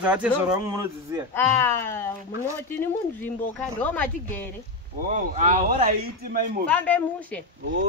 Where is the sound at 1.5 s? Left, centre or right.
Centre.